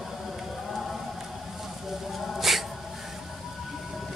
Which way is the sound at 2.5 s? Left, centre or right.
Centre.